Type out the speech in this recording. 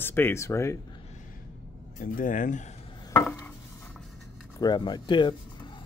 Space, right? And then grab my dip.